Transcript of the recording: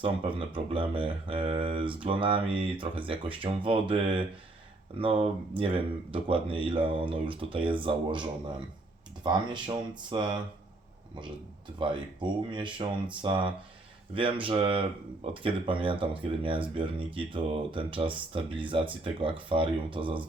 Są pewne problemy z glonami, trochę z jakością wody. No, nie wiem dokładnie, ile ono już tutaj jest założone. 2 miesiące, może 2,5 miesiąca. Wiem, że od kiedy pamiętam, od kiedy miałem zbiorniki, to ten czas stabilizacji tego akwarium to zazwyczaj